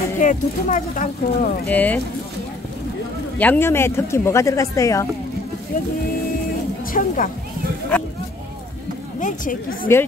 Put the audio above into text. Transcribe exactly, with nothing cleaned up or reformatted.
이렇게 두툼하지도 않고. 네. 양념에 특히 뭐가 들어갔어요? 여기 청각, 멸치 액기스. 멸.